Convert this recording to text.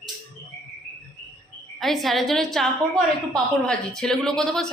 আমি স্যারের জন্য চা করবো আর একটু পাঁপড় ভাজি, ছেলেগুলোকে দেবো।